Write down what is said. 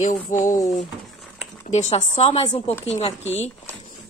Eu vou deixar só mais um pouquinho aqui.